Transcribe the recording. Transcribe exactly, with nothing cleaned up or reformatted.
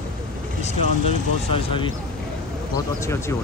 इसके अंदर भी बहुत सारी सारी बहुत अच्छी अच्छी।